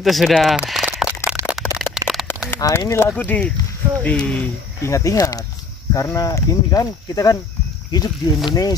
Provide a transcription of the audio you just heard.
Itu sudah. Ah, ini lagu diingat-ingat karena ini kan kita kan hidup di Indonesia.